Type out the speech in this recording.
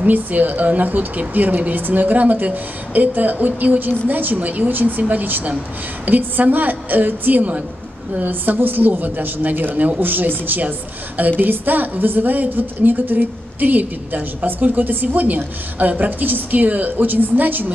В месте находки первой берестяной грамоты это и очень значимо, и очень символично. Ведь сама тема, само слово даже, наверное, уже сейчас береста вызывает вот некоторый трепет даже, поскольку это сегодня практически очень значимый.